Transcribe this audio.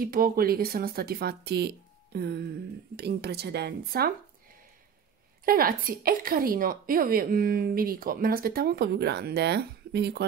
Tipo quelli che sono stati fatti in precedenza. Ragazzi, è carino. Io vi dico, me l'aspettavo un po' più grande, vi dico.